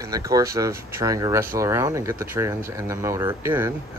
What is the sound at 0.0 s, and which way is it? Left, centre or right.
Speech, centre.